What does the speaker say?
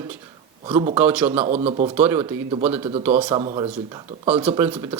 Грубо кажучи, одна одну повторювати і доводити до того самого результату. Але це, в принципі, так.